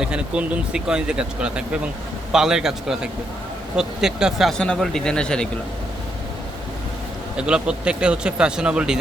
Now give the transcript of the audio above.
এখানে কুন্দন সিকোয়েন্সে কাজ করা থাকবে এবং পালের কাজ করা থাকবে। প্রত্যেকটা ফ্যাশনেবল ডিজাইনের শাড়ি এগুলো। এগুলো প্রত্যেকটা হচ্ছে ফ্যাশনেবল ডিজাইন।